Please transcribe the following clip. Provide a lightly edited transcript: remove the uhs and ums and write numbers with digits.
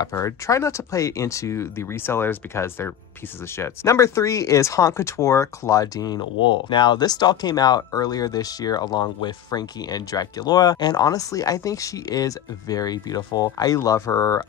Her. Try not to play into the resellers because they're pieces of shit. Number 3 is Haunt Couture Clawdeen Wolf. Now, this doll came out earlier this year along with Frankie and Draculaura, and honestly, I think she is very beautiful. I love her.